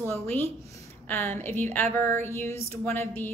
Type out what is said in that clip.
Slowly. If you've ever used one of these